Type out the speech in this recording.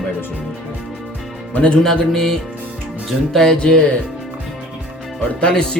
પાડ્યો છે. મને જુનાગઢની જનતાએ જે 48 સીટ.